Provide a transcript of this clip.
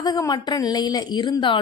சாதகமற்ற நிலையில இருந்தாலும்.